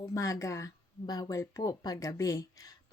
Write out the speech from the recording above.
Umaga. Bawal po paggabi.